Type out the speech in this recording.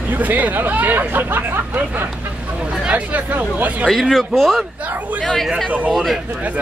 You can, I don't care. Actually, I kind of want you. Are you going to do a pull-up? No, I just have to hold it.